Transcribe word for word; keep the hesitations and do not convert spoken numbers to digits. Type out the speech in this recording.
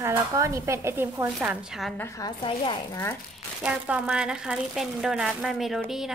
แล้วก็นี้เป็นไอติมโคนสามชั้นนะคะไซส์ใหญ่นะ อย่างต่อมานะคะมีเป็นโดนัท My Melody.